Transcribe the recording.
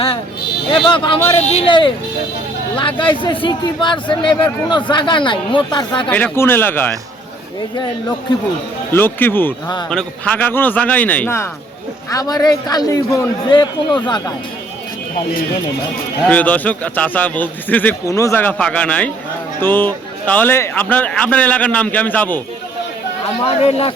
হ্যাঁ, এবার আমার বিলে লাগাইছে সিটি পার্সেন্ট, এবার কোনো জায়গা নাই, মোতার জায়গা নাই। এটা কোন এলাকায়? এই যে লক্ষ্মীপুর। লক্ষ্মীপুর। হ্যাঁ। মানে ফাঁকা কোনো জায়গাই নাই। না, আবার এই কালীগঞ্জ যে কোনো জায়গায়। প্রিয় দর্শক, চাচা বলতেছে যে কোনো জায়গা ফাঁকা নাই। তো তাহলে আপনার আপনার এলাকার নাম কি? আমি যাব। আমার এলাকা।